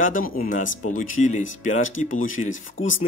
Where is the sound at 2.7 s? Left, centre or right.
Left.